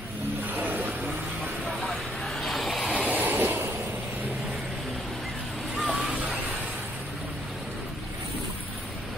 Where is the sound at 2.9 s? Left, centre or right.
Right.